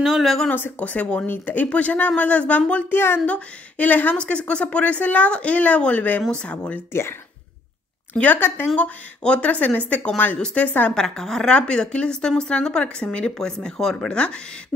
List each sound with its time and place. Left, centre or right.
0.0 s speech: centre
0.5 s speech: left
2.9 s speech: left
3.3 s speech: left
4.2 s speech: left
6.9 s speech: left
8.4 s speech: left
8.7 s speech: left
11.0 s a woman's voice: centre
14.1 s speech: left